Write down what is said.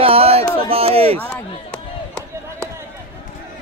122।